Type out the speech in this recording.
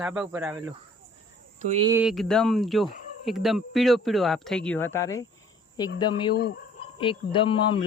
ધાબા ઉપર આવેલો, તો એ એકદમ જો એકદમ પીળો પીળો હાફ થઈ ગયો અત્યારે, એકદમ એવું એકદમ આમ.